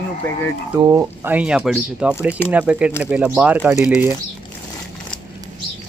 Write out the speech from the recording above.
Packet તો અહીંયા પડ્યું છે, તો આપણે સિંગના પેકેટને પહેલાં બહાર કાઢી લઈએ.